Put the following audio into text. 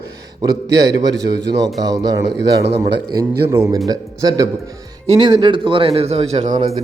വൃത്തിയായിട്ട് പരിശോധിച്ച് നോക്കാവുന്നതാണ്. ഇതാണ് നമ്മുടെ എൻജിൻ റൂമിന്റെ സെറ്റപ്പ്. ഇനി ഇതിന്റെ അടുത്ത് പറയേണ്ട ഒരു സവിശേഷത എന്ന് പറഞ്ഞാൽ.